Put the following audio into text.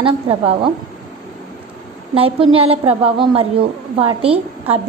ప్రభావం, నైపుణ్యాల ప్రభావం మరియు వాటి.